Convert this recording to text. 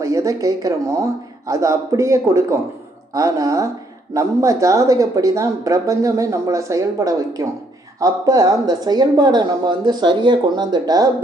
எதை கேட்குறோமோ அதை அப்படியே கொடுக்கும். ஆனால் நம்ம ஜாதகப்படி தான் பிரபஞ்சமே நம்மளை செயல்பட வைக்கும். அப்போ அந்த செயல்பாடை நம்ம வந்து சரியாக கொண்டு வந்துட்டால்.